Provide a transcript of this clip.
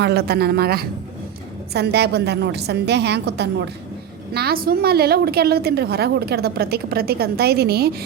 ಮಾಡ್ಲತ್ತ ನನ್ನ ಮಗ. ಸಂಧ್ಯಾಗ ಬಂದಾರ ನೋಡ್ರಿ, ಸಂಧ್ಯಾ ಹ್ಯಾಂಗೆ ಕೂತಾನ ನೋಡ್ರಿ. ನಾ ಸುಮ್ಮ ಅಲ್ಲೆಲ್ಲ ಹುಡ್ಕ್ಯಾಡ್ಲತ್ತೀನಿ ರೀ, ಹೊರಗೆ ಹುಡ್ಕ್ಯಾಡ್ದ ಪ್ರತೀಕ್ ಪ್ರತೀಕ್ ಅಂತ ಇದ್ದೀನಿ.